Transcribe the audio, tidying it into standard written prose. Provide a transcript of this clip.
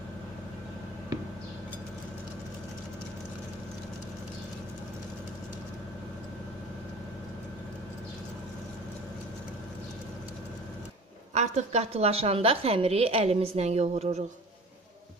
Artıq qatılaşanda xəmiri əlimizlə yoğururuq.